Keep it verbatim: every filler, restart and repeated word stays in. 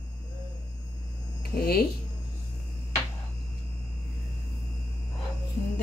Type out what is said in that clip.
Okay. And